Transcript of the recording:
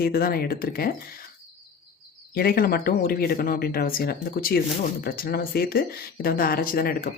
சேர்த்து தான் நான் எடுத்திருக்கேன். இலைகளை மட்டும் உருவி எடுக்கணும் அப்படின்ற அவசியம் இல்லை. இந்த குச்சி இருந்தாலும் ஒன்றும் பிரச்சனை. நம்ம சேர்த்து இதை வந்து அரைச்சி தானே எடுக்க.